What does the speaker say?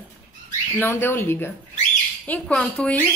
Não deu liga. Enquanto isso,